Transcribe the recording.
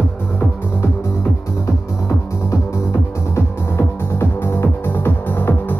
(no speech)